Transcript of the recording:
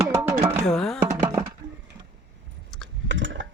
లేవు. ఉంది.